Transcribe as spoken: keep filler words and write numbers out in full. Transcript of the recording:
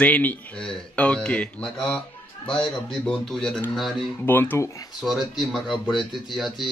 Zeenii. Eh, Okay. eh, Maqaa baay'ee qabdii, Boontuu jedhannaani. Boontuu. Soorettii maqaa obboleettii xiyyaati.